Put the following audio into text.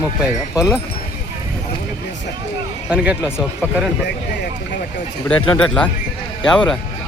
35. పళ్ళు పనికి ఎట్లా వస్తావు? ఒక పక్క రెండు పక్క. ఇప్పుడు ఎట్లుంటే ఎట్లా? ఎవరు?